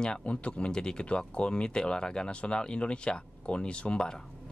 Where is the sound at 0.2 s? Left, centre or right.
Left.